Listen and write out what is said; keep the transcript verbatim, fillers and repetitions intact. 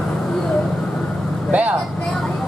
Bel.